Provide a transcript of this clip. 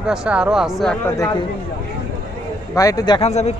পাশে আরো আছে একটা, দেখি ভাই একটু দেখান যাবে।